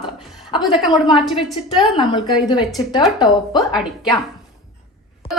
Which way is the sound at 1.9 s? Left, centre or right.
Centre.